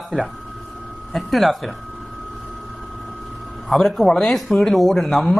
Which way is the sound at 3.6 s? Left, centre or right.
Centre.